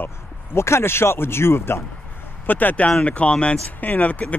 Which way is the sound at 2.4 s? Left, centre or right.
Left.